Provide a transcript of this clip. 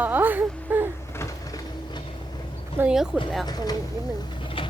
ตอนนี้ก็ขุดแล้วตรงนี้นิดนึง